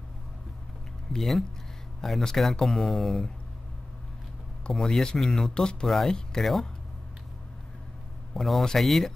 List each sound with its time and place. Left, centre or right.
1.1 s speech: centre
4.6 s speech: centre
5.9 s speech: centre
8.4 s speech: centre